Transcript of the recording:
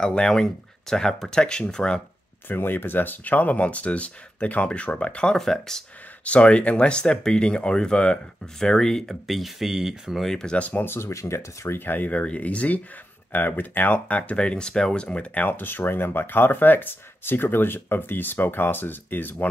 allowing to have protection for our Familiar Possessed and Charmer monsters. They can't be destroyed by card effects. So unless they're beating over very beefy Familiar Possessed monsters, which can get to 3k very easy, without activating spells and without destroying them by card effects, Secret Village of the Spellcasters is one